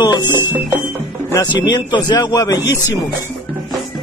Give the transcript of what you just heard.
Nacimientos de agua bellísimos.